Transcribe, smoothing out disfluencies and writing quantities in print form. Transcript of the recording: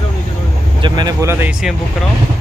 जब मैंने बोला था AC में बुक कराओ।